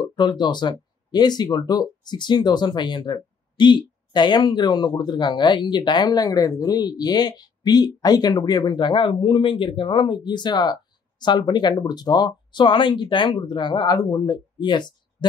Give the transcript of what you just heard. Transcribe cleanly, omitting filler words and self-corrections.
12,000, A equal to 16,500. T டைம்ங்கிற ஒன்று கொடுத்துருக்காங்க. இங்கே டைம்லாம் கிடையாது, வெறும் ஏ பி ஐ கண்டுபிடி அப்படின்றாங்க. அது மூணுமே இங்கே இருக்கிறனால நம்ம ஈஸியாக சால்வ் பண்ணி கண்டுபிடிச்சிட்டோம். ஸோ ஆனால் இங்கே டைம் கொடுத்துருக்காங்க, அது ஒன்று இயர்ஸ்.